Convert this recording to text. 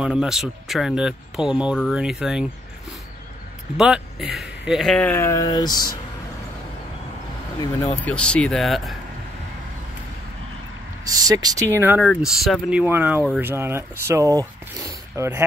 Want to mess with trying to pull a motor or anything. But it has, I don't even know if you'll see that, 1,671 hours on it. So I would